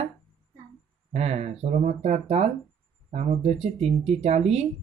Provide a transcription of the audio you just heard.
হ্যাঁ, 16 মাত্রার তাল, তার মধ্যে হচ্ছে তিনটি তালি।